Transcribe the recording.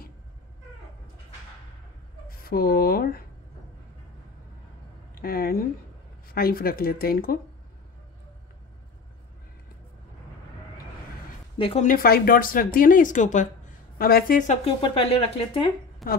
4 and 5 रख लेते हैं इनको। देखो हमने 5 डॉट्स रख दिए ना इसके ऊपर। अब ऐसे सबके ऊपर पहले रख लेते हैं। अब।